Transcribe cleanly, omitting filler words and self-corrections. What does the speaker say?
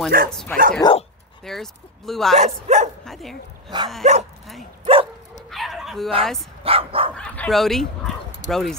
One that's right there. There's Blue Eyes. Hi there. Hi. Hi. Blue Eyes. Brody. Brody's.